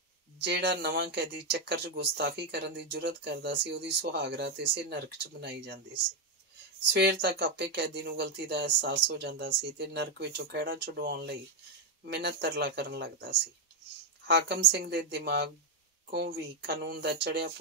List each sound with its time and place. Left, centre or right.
0.4 s speech: right
6.9 s speech: right